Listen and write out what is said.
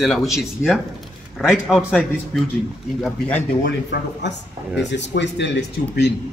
Which is here, right outside this building, behind the wall in front of us, there's a square stainless steel bin.